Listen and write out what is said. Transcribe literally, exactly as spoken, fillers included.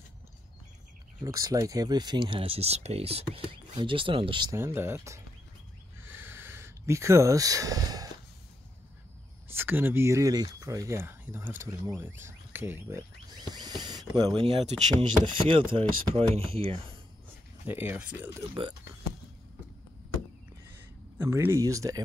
Looks like everything has its space. I just don't understand that, because it's gonna be really probably, yeah, you don't have to remove it. Okay, but well, when you have to change the filter, it's probably in here, the air filter, but I'm really use the air.